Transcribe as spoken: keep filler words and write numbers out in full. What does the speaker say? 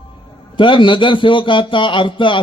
तर नगरसेवकाचा अर्थ.